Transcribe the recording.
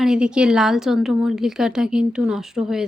আর এদিকে লাল চন্দ্রমল্লিকাটা কিন্তু নষ্ট হয়ে।